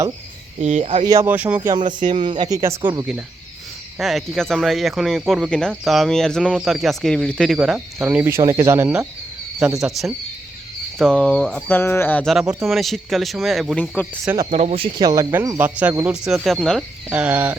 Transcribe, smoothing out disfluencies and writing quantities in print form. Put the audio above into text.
এই আবহাওয়ার সময় কি আমরা সেম একই কাজ করবো কিনা, হ্যাঁ একই কাজ আমরা এখনই করবো কিনা, তা আমি এর জন্য মূলত আর কি আজকে এই ভিডিও তৈরি করা, কারণ এই বিষয়ে অনেকে জানেন না, জানতে চাচ্ছেন। তো আপনার যারা বর্তমানে শীতকালের সময় বোর্ডিং করতেছেন আপনারা অবশ্যই খেয়াল রাখবেন বাচ্চাগুলোর যাতে আপনার।